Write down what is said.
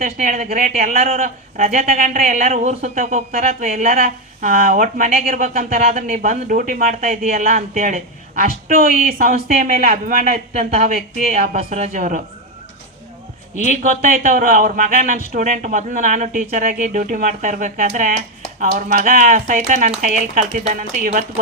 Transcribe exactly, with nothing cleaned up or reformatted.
ತಕ್ಷಣ ಹೇಳಿದೆ, ಗ್ರೇಟ್, ಎಲ್ಲರೂ ರಜೆ ತಗೊಂಡ್ರೆ ಎಲ್ಲರೂ ಊರು ಸುತ್ತಕ್ಕೆ ಹೋಗ್ತಾರೆ ಅಥವಾ ಎಲ್ಲರ ಒಟ್ಟು ಮನೆಯಾಗಿರ್ಬೇಕಂತಾರೆ, ಆದ್ರೆ ನೀವು ಬಂದು ಡ್ಯೂಟಿ ಮಾಡ್ತಾ ಇದೀಯಲ್ಲ ಅಂತೇಳಿ. ಅಷ್ಟು ಈ ಸಂಸ್ಥೆಯ ಮೇಲೆ ಅಭಿಮಾನ ಇಟ್ಟಂತಹ ವ್ಯಕ್ತಿ ಆ ಬಸವರಾಜ್ ಅವರು. ಈಗ ಗೊತ್ತಾಯ್ತು ಅವರು ಅವ್ರ ಮಗ ನನ್ನ ಸ್ಟೂಡೆಂಟ್. ಮೊದಲು ನಾನು ಟೀಚರಾಗಿ ಡ್ಯೂಟಿ ಮಾಡ್ತಾ ಇರಬೇಕಾದ್ರೆ ಅವ್ರ ಮಗ ಸಹಿತ ನನ್ನ ಕೈಯಲ್ಲಿ ಕಲ್ತಿದ್ದಾನಂತ ಇವತ್ತು.